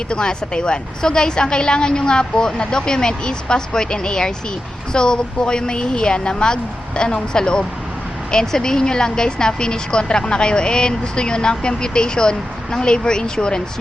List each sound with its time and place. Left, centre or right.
0.1 s speech: left